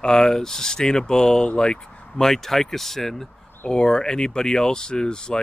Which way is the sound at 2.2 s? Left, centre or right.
Centre.